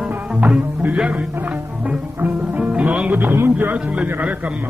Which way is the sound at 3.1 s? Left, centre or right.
Right.